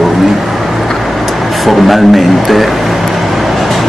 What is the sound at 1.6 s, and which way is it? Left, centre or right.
Speech, centre.